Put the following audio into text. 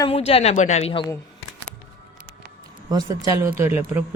ઊંચા ના બનાવી શકું. વરસાદ ચાલુ હતો એટલે.